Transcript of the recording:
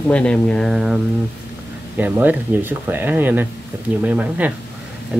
Mấy anh em ngày mới thật nhiều sức khỏe nha anh em, thật nhiều may mắn ha. Anh.